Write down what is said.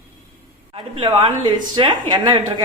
அடுப்பில் வானொலி வச்சுட்டு எண்ணெய் விட்டுருக்கேன்.